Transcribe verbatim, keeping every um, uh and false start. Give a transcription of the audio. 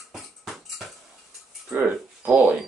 Good boy.